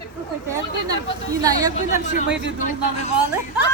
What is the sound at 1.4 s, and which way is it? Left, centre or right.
Speech, centre.